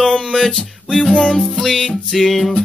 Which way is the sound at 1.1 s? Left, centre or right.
Left.